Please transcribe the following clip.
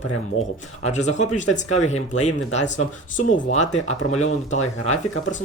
Перемогу. Адже захоплюючий та цікавий геймплей не дасть вам сумувати, а промальована деталей графіка.